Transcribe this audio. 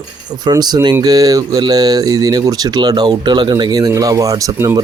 Friends, നിങ്ങൾക്ക് വല്ല ഇതിനെക്കുറിച്ചിട്ടുള്ള ഡൗട്ടുകളൊക്കെ ഉണ്ടെങ്കിൽ നിങ്ങൾ ആ വാട്സപ്പ് നമ്പർ.